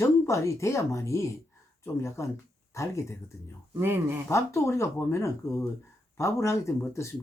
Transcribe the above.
정발이 돼야만이 좀 약간 달게 되거든요. 네네. 밥도 우리가 보면은 그 밥을 하게 되면 어떻습니까?